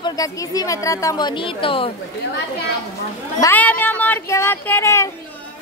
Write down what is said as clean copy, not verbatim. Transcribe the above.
Porque aquí sí me tratan bonito. Vaya, mi amor, ¿qué va a querer?